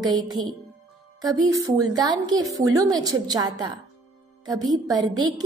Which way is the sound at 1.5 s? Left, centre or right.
Centre.